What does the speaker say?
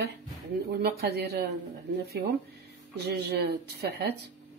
والمقادير عندنا فيهم جوج تفاحات.